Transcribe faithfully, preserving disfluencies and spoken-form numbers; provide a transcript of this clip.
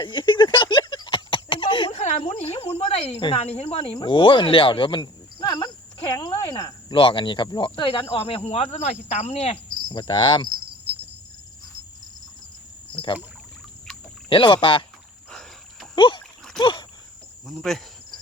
เห็นบ่หมุนขนาดหมุนนี่ยังหมุนบ่ได้นี่ขนาดนี้เห็นบ่นี่มัน โอ้ยมันเลี้ยวเดี๋ยวมัน น่ะมันแข็งเลยน่ะ ลอกอันนี้ครับลอก เตยดันออกแม่หัวแล้วหน่อยสิตำเนี่ย มาตามครับ เห็นแล้วว่าปลา มันไป